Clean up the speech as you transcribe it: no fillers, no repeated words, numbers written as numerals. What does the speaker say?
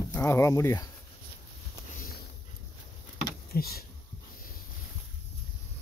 ああ、そら無理や。よし。